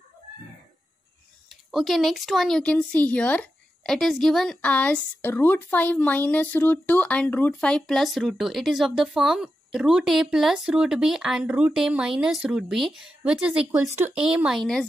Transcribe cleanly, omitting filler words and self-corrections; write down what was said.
Okay, next one you can see here. It is given as root 5 minus root 2 and root 5 plus root 2. It is of the form root a plus root b and root a minus root b, which is equals to a minus.